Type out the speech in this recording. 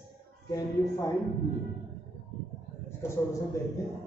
Can you find E? इसका solution देखते हैं।